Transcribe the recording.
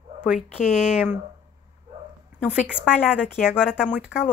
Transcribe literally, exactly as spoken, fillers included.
Porque não fica espalhado aqui, agora tá muito calor.